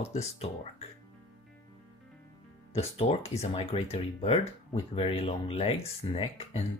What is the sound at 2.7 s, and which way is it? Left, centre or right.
Speech, left.